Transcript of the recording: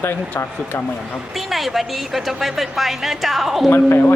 ได้ฮู้จักคือกำอะหยังครับ ตี้ไหนบ่ดีก็จะไปไปๆ เน่อเจ้า มันแปลว่า